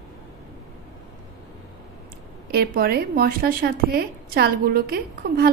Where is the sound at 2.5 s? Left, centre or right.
Right.